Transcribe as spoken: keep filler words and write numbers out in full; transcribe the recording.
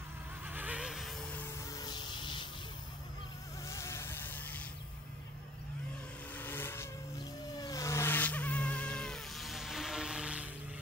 (no speech)